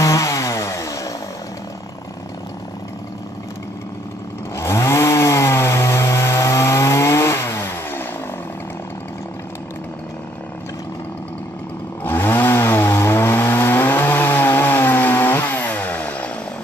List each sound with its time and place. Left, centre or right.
0.0 s chainsaw: left
4.6 s chainsaw: left
12.0 s chainsaw: left